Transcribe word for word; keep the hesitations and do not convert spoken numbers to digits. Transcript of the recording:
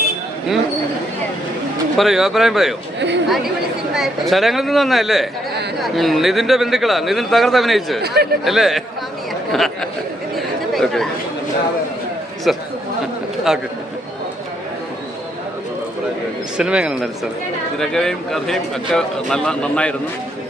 ഉം. പറയൂ, അഭിപ്രായം പറയൂ. ചടങ്ങിൽ നിന്ന് വന്നല്ലേ? ഉം, നിതിന്റെ ബന്ധുക്കളാ. നിതിൻ തകർത്ത് അഭിനയിച്ച് അല്ലേ? Okay sir, okay. Cinema എങ്ങനെ ഉണ്ടായിരുന്നു സാർ? തിരക്കഥയും കഥയും ഒക്കെ നല്ല നന്നായിരുന്നു.